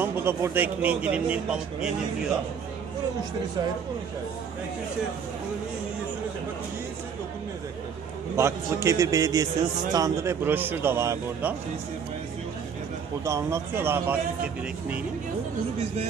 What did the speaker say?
Bu da burada ekmeği dilimleyip alıp yeniliyor. Bunun müşterisi ayrı, bununki ayrı. Yani kimse bunu niye yiyorsunuz? Bakın yiyin siz dokunmayacaklar. Vakfıkebir Belediyesi'nin standı ve broşür de var burada. Şeysi, mayası yoktur ya da Burada anlatıyorlar Vakfıkebir ekmeğini. Onu biz.